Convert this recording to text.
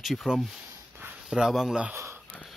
From Ravangla.